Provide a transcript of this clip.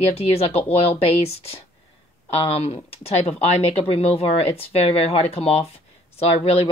You have to use like an oil-based type of eye makeup remover. It's very, very hard to come off. So I really,